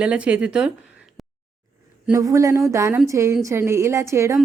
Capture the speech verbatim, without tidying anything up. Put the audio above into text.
పిల్లల చేతితో నువ్వులను దానం చేయించండి. ఇలా చేయడం.